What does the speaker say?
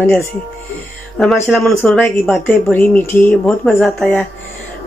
जैसे। और माशाल्लाह मंसूर भाई की बातें बड़ी मीठी, बहुत मज़ा आता है।